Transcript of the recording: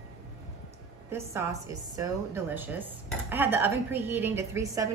This sauce is so delicious. I had the oven preheating to 375.